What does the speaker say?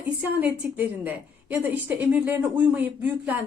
İsyan ettiklerinde ya da işte emirlerine uymayıp büyüklen.